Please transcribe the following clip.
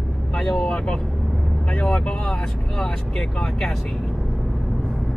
Hajoaako ASG käsiin?